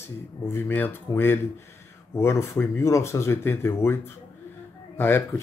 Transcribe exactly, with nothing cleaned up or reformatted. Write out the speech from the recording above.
Movimento com ele. O ano foi mil novecentos e oitenta e oito. Na época eu